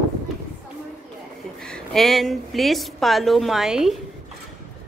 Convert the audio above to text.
And please follow my